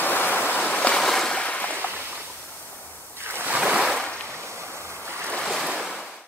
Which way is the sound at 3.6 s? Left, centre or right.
Centre.